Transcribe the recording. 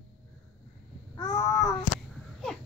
Here.